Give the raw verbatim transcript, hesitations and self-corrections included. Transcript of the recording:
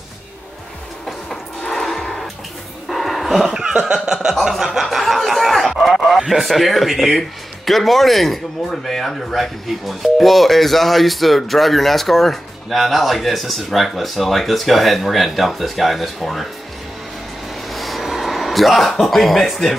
I was like, what the hell is that? You scared me, dude. Good morning. Good morning, man. I'm just wrecking people and shit. Whoa, is that how you used to drive your NASCAR? No, not like this. This is reckless. So, like, let's go ahead and we're gonna dump this guy in this corner. Yeah. Oh, we missed him.